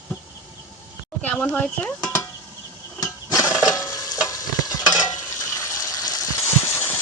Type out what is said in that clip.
কেমন হয়েছে।